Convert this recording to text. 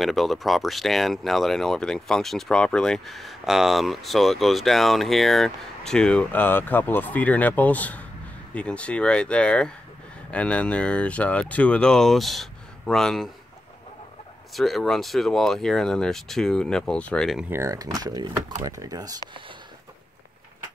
Going to build a proper stand now that I know everything functions properly. So it goes down here to a couple of feeder nipples. You can see right there. And then there's two of those run through, it runs through the wall here, and then there's two nipples right in here. I can show you real quick, I guess.